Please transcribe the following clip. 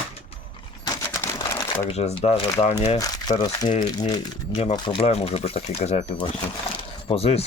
Także zda zadanie. Teraz nie ma problemu, żeby takie gazety właśnie pozyskać.